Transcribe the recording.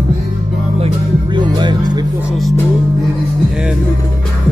Like real legs. They feel so smooth. And